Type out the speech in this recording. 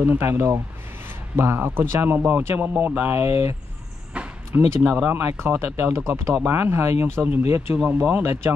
នឹងតែម្ដងបាទអរគុណច្រើនបងបងអញ្ចឹងបងបងដែលមានចំណាប់អារម្មណ៍អាច call តាក់ទងទៅគាត់ផ្ទាល់បានហើយខ្ញុំសូមជម្រាបជូនបងបងដែលចង់។